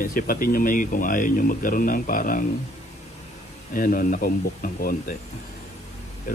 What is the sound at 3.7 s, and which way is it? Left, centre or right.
Speech, left.